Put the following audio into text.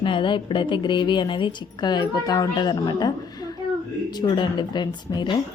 కదా, ఇప్పుడైతే గ్రేవీ అనేది చిక్కగా అయిపోతూ ఉంటుంది అనమాట. చూడండి ఫ్రెండ్స్ మీరే.